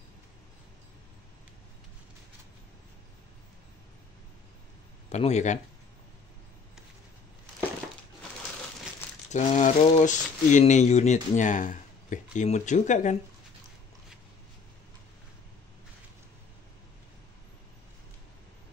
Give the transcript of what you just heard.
Penuh ya kan? Terus ini unitnya. Wih, imut juga kan?